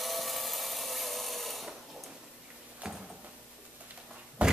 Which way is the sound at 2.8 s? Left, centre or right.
Centre.